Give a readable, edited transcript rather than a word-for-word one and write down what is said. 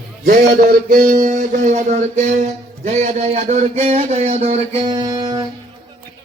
జయ దుర్గే జయ దుర్గే జయ జయ దుర్గే జయ దుర్గే.